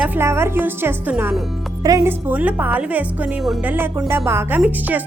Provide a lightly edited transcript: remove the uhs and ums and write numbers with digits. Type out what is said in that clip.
Flavour use చేస్తున్నాను. 2 స్పూన్లు పాలు వేసుకుని ఉండలు లేకుండా బాగా మిక్స్.